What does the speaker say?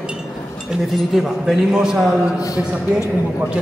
En definitiva, venimos al Pesapié como cualquier